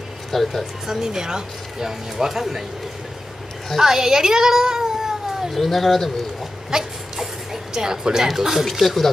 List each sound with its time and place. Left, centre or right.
0.3 s speech: centre
0.8 s speech: centre
3.8 s a child's voice: centre
4.9 s cat: centre
5.5 s speech: centre
6.7 s a child's voice: centre
8.8 s speech: centre